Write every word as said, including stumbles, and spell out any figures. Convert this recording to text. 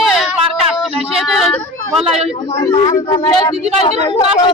পার্কে আসছে না, সে তো গলায় ওই দিদি বাড়িতে।